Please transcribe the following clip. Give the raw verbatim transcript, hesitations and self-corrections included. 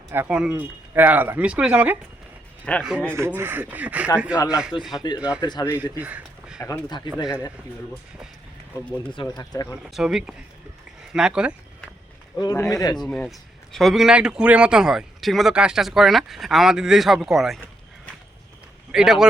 এখন এরা আলাদা। মিস করিস আমাকে? হ্যাঁ, খুব মিস করছি। থাকতে ভালো লাগতো, সাথে রাতের সাথে যেতিস, এখন তো থাকিস না এখানে, কি বলবো, ও বন্ধুর সঙ্গে থাকছে এখন। সৌভিক নায়ক কোথায়? ও রুমে আছে। রুমে আছে। সৌভিক নায়ক একটু কুড়ে মতন হয়, ঠিক মতো কাজ টাজ করে না, আমাদের দিয়েই সব করায়। এটা করে।